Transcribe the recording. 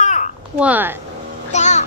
What?